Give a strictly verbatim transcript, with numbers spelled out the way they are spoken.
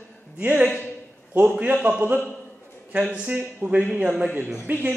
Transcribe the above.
Diyerek korkuya kapılıp kendisi Hubeyb'in yanına geliyor. Bir geliyor.